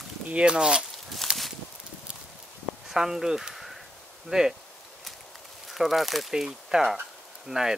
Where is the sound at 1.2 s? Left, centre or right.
Centre.